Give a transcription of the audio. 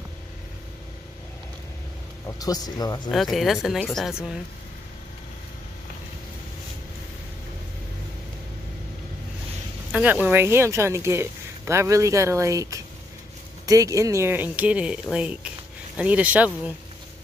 Oh, twist it. No, that's okay, that's a nice size one. I got one right here I'm trying to get, but I really gotta like dig in there and get it. Like, I need a shovel.